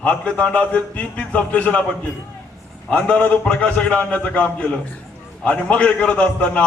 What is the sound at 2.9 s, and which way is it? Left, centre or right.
A man's voice, centre.